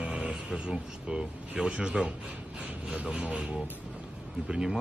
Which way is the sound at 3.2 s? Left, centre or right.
Right.